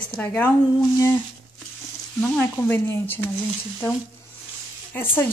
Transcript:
Estragar a unha. Não é conveniente, né, gente? Então, essa